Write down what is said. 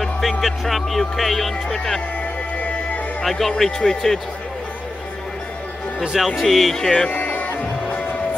Fingertrap UK on Twitter. I got retweeted. There's LTE here.